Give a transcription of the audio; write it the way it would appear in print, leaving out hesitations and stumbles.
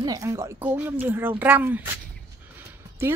Này ăn gỏi cuốn giống như rau răm, tía.